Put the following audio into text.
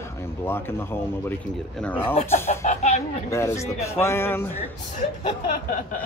I am blocking the hole. Nobody can get in or out. That is the plan.